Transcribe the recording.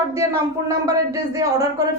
দিয়ে নাম, phone number, address দিয়ে অর্ডার করে।